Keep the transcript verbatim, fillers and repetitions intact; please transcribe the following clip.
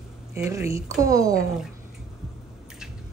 ¡Qué rico!